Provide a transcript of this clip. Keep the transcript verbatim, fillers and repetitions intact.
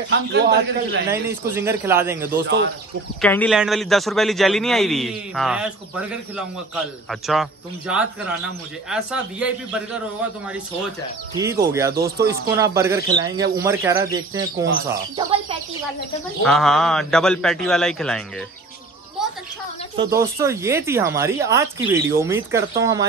हम वो आजकल नहीं नहीं इसको जिंगर खिला देंगे दोस्तों। वो कैंडी लैंड वाली दस रुपए वाली जेली नहीं आई हुई? हाँ मैं इसको बर्गर खिलाऊंगा कल। अच्छा तुम याद कराना मुझे, ऐसा वीआईपी बर्गर होगा तुम्हारी सोच है। ठीक हो गया दोस्तों, इसको ना बर्गर खिलाएंगे। उमर कह रहा है देखते हैं कौन सा डबल पैटी वाला। डबल हाँ हाँ डबल पैटी वाला ही खिलाएंगे। बहुत अच्छा होना। तो दोस्तों ये थी हमारी आज की वीडियो, उम्मीद करता हूँ हमारी।